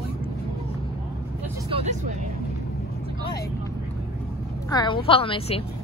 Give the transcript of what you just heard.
Let's just go this way. Why? All right, we'll follow Macy.